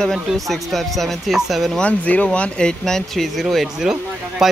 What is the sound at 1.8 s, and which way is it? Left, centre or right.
Speech, centre.